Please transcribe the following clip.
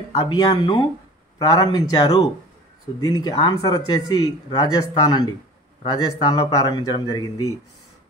అభియాన్ను ప్రారంభించారు? సో దీనికి ఆన్సర్ వచ్చేసి రాజస్థాన్ అండి. రాజస్థాన్లో ప్రారంభించడం జరిగింది.